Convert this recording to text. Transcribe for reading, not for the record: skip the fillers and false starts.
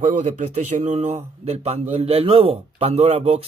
Juegos de PlayStation 1 del nuevo Pandora Box.